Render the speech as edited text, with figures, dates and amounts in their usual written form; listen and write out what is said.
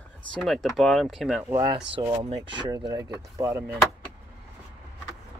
It seemed like the bottom came out last, so I'll make sure that I get the bottom in.